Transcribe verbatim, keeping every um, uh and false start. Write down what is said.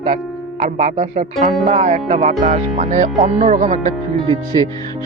আর বাতাসটা ঠান্ডা একটা বাতাস, মানে অন্যরকম একটা ফিল দিচ্ছে।